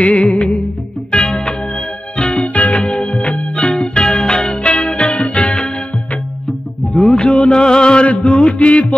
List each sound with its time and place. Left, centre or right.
0.0 s music: left
1.1 s music: left
6.9 s music: left